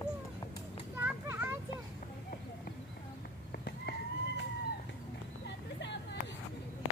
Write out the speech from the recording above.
Capek aja.